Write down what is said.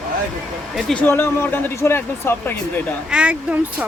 এই টিস্যু হলো আমার অর্গানজা টিস্যু হলো একদম সফটটা কিন্তু এটা। একদম সফট।